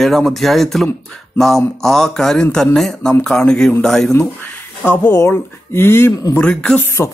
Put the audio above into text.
7-ാം അധ്യായത്തിലും നാം ആ കാര്യം തന്നെ നാം കാണുകയുണ്ടായിരുന്നു. അപ്പോൾ ഈ.